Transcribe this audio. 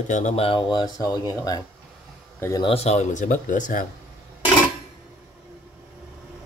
Cho nó mau sôi nha các bạn. Rồi giờ nó sôi mình sẽ bớt lửa sau.